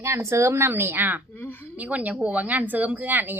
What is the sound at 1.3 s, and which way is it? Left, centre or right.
Speech, left.